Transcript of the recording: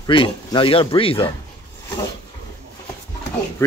Breathe. Now you got to breathe, though.